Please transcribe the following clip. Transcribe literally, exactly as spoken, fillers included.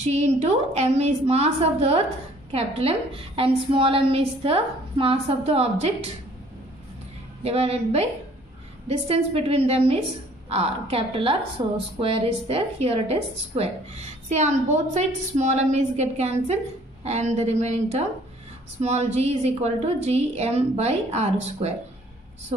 G into M is mass of the earth, capital M, and small m is the mass of the object, divided by distance between them is R, capital R. So square is there, here it is square. See, on both sides small m is get cancelled and the remaining term small g is equal to G M by R square. So